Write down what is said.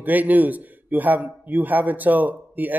Great news. You have until the